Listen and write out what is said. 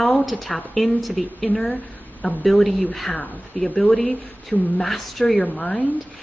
How to tap into the inner ability you have, the ability to master your mind.